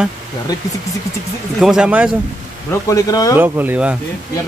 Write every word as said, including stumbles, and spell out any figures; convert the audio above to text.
Qué riquísimo. ¿Cómo se llama eso? Brócoli, creo yo. Brócoli, va. Sí, bien.